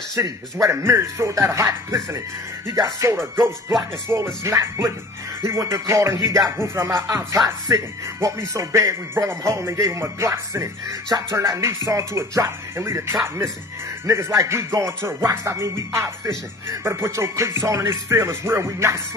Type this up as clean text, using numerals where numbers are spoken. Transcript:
Shitty. It's where the mirror showed that hot piss in it. He got soda, ghost, Glock, and swollen, snap blinking. He went to court and he got roofing on my ops hot sitting. Want me so bad we brought him home and gave him a Glock sentence. Chop turned that new song to a drop and leave the top missing. Niggas like we going to the rocks, I mean we out fishing. Better put your cleats on and this feel is real, we not.